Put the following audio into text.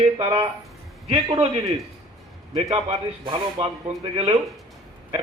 তারা যে কোনো জিনিস মেকআপ আর্টিস্ট ভালো বনতে গেলেও।